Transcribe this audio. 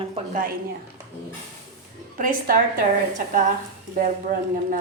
Ang pagkain niya. Pre-starter at saka Bear Brand nga.